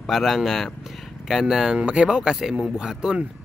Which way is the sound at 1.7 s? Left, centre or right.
Right.